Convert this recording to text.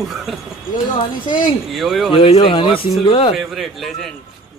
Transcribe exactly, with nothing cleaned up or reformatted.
Yo yo Honey Singh. Yo yo Yo yo Honey Singh. Favourite legend.